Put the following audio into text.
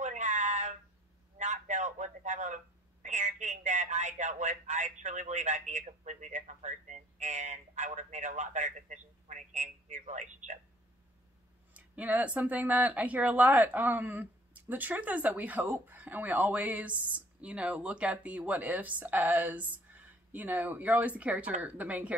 Would have not dealt with the type of parenting that I dealt with, I truly believe I'd be a completely different person, and I would have made a lot better decisions when it came to relationships. You know, that's something that I hear a lot. The truth is that we hope, and we always, you know, look at the what ifs as, you know, you're always the main character.